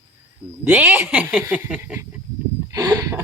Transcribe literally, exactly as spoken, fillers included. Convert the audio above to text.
เด้.